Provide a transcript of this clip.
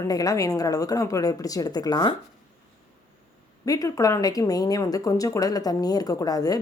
உருண்டைகளாக வேணுங்கிற அளவுக்கு நம்ம பிடிச்சி எடுத்துக்கலாம். பீட்ரூட் குழாவுருண்டைக்கு மெயினே வந்து கொஞ்சம் கூட இதில் தண்ணியே இருக்கக்கூடாது.